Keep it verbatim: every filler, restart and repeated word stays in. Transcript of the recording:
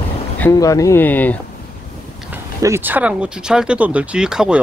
현관이 여기 차량 뭐 주차할 때도 널찍하고요.